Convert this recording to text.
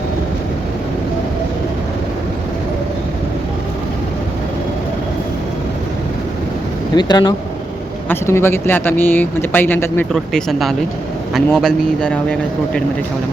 मित्रांनो, असे तुम्ही बघितले, आता मी म्हणजे पहिल्यांदाच मेट्रो स्टेशनला आलो आहे आणि मोबाईल मी जरा वेगळ्याच रोटेडमध्ये ठेवला.